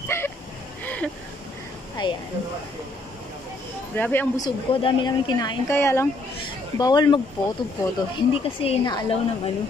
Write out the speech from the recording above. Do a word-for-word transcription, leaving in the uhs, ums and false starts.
Ayan. Grabe ang busog ko. Dami namin kinain. Kaya lang, bawal mag-photo-photo. Hindi kasi ina-allow ng ano.